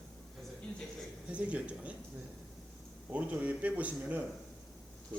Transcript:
회색이었죠. 네. 오른쪽에 빼보시면은.